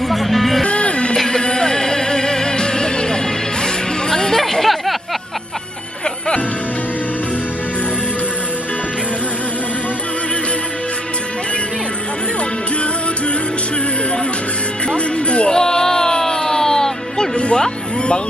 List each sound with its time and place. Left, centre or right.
0.1 s music: centre
0.6 s music: left
1.1 s music: centre
1.4 s music: left
4.1 s a sound: centre
14.8 s music: left
15.5 s music: left
17.3 s music: left